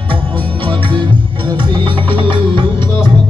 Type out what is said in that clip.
मोहम्मद रफी तू।